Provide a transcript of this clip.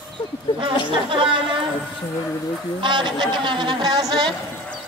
Byla odstartováno a deklety máme na dráze.